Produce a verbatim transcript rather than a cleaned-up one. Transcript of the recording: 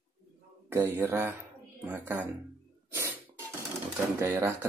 Gairah makan, bukan gairah.